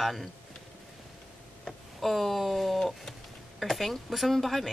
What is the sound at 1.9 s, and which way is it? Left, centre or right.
Speech, centre.